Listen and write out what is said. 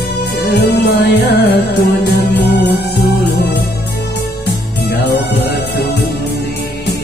Kemaya ku nemu sulu enggau betundi.